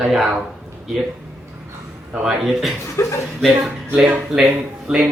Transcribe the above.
ยาวอีท แต่ว่าอีท เล่นเล่นเล่นเล่น